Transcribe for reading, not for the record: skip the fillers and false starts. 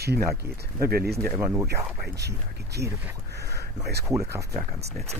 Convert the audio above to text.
China geht. Wir lesen ja immer nur, ja, aber in China geht jede Woche ein neues Kohlekraftwerk ans Netz.